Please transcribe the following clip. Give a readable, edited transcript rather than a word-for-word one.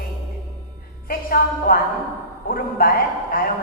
8. 섹션 1 오른발.